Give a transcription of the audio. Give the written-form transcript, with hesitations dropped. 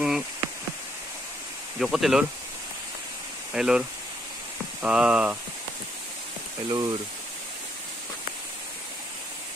Jukut ya, Lur. Ayo, Lur. Ah. Ayo, Lur.